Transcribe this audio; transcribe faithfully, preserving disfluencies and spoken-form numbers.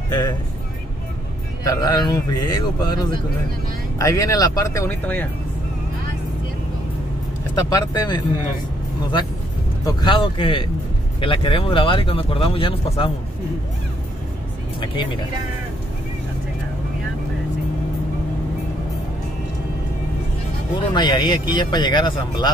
Eh, tardaron un friego para darnos de comer. Ahí viene la parte bonita, María. Ah, sí, es cierto. Esta parte me, nos, nos ha tocado que, que la queremos grabar y cuando acordamos ya nos pasamos. Sí, aquí, mira. Puro Nayarit aquí ya para llegar a San Blas.